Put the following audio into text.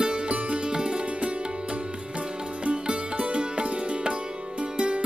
(no speech)